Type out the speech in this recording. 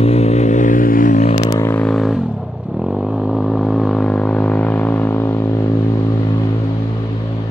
(no speech)